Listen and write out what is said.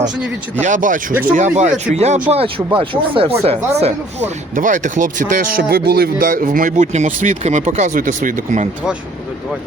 Порушення відчитаю. Я бачу, я Якщо вони є ці бачу, я порушення. бачу, все, Форму хочете, зараз все, все. одіну форму. Давайте, хлопці, теж, щоб ви були в майбутньому свідками, показуйте свої документи. Ваші, давайте.